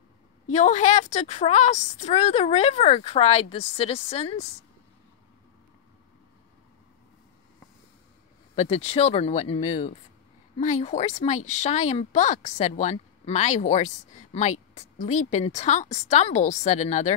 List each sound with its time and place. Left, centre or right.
0.5 s speech: left
8.5 s speech: left